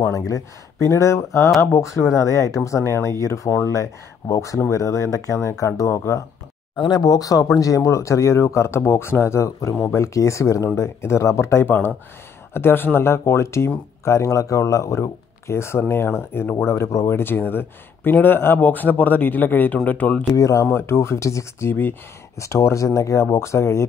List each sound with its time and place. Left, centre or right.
0.1 s speech: left
7.0 s speech: left
7.6 s speech: left
12.5 s speech: left
17.1 s speech: left
20.3 s speech: left
20.7 s speech: left
22.4 s speech: left